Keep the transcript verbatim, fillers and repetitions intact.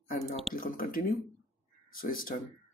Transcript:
And now click on continue. So it's done.